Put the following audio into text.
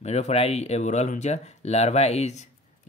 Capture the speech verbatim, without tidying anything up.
Merophora is aboral हुन्छ। Larva is.